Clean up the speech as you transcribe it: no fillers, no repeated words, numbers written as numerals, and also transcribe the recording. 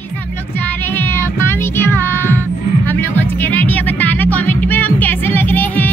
हम लोग जा रहे हैं अब मामी के वहाँ। हम लोग हो चुके रेडी है, बताना कमेंट में हम कैसे लग रहे हैं।